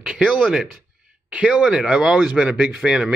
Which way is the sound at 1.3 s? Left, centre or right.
Right.